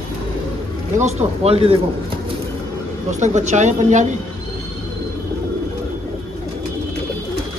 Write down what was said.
ये दोस्तों क्वालिटी देखो दोस्तों, एक बच्चा है पंजाबी।